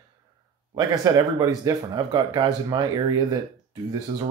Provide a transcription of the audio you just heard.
Like I said, everybody's different. I've got guys in my area that do this as a